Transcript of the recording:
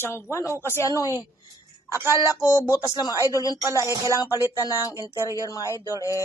Isang buwan, oh, kasi ano eh. Akala ko butas lang mga idol, yun pala eh, kailangan palitan ng interior mga idol eh.